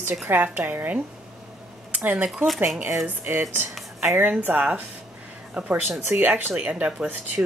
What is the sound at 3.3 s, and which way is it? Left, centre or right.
Speech, right.